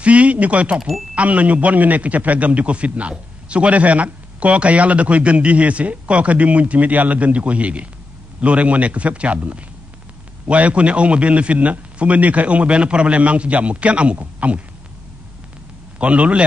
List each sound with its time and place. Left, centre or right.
0.0 s a man's voice: right
16.0 s a man's voice: right